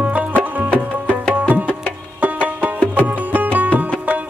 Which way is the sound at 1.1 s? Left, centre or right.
Right.